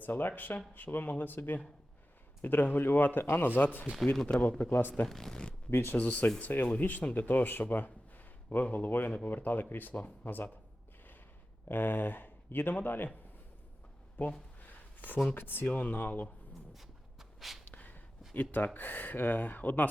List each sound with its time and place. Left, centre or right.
0.0 s speech: left
4.0 s speech: centre
4.4 s a man's voice: left
5.0 s speech: centre
5.7 s speech: left
6.0 s speech: left
11.7 s speech: left
14.2 s speech: left
14.6 s a sound: left
15.4 s speech: left
15.6 s speech: left
16.7 s walk: centre
17.7 s a sound: left
18.3 s speech: left